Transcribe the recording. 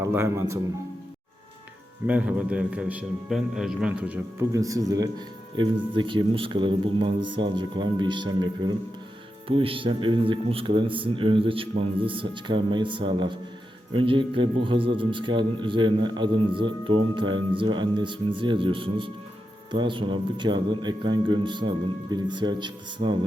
Allah'a emanet olun. Merhaba değerli kardeşlerim, ben Ercüment Hoca. Bugün sizlere evinizdeki muskaları bulmanızı sağlayacak olan bir işlem yapıyorum. Bu işlem evinizdeki muskaların sizin önünüze çıkarmayı sağlar. Öncelikle bu hazırladığımız kağıdın üzerine adınızı, doğum tarihinizi ve anne isminizi yazıyorsunuz. Daha sonra bu kağıdın ekran görüntüsünü alın, bilgisayar çıktısını alın.